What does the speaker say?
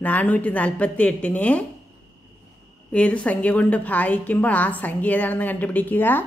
448-നെ ഏത് സംഖ്യ കൊണ്ട് ഭാഗിക്കുമ്പോൾ ആ സംഖ്യ ഏതാണെന്ന് കണ്ടുപിടിക്കുക.